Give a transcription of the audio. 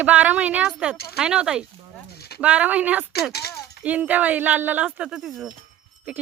12 महिने असतात आहे ना हो ताई? 12 महिने असतात. येईन त्या बाई, लाल लाल असतात तिचं.